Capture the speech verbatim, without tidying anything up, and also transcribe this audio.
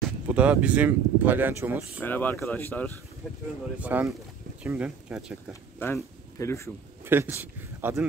Bu da bizim palyaçomuz. Merhaba arkadaşlar. Sen kimdin gerçekten? Ben Peluş'um. Peluş. Adın